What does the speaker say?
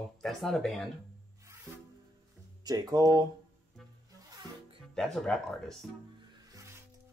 That's not a band. J. Cole. That's a rap artist.